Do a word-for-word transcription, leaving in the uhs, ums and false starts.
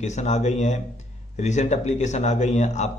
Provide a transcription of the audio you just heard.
आ गई हैं, recent application आ गई हैं। आप।